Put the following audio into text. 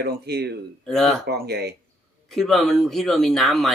ลงที่ เหรอ คลองใหญ่ คิดว่ามีน้ำมา